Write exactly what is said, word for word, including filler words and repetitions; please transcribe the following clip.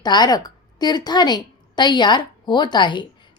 तारक तीर्थाने तयार होत आहे.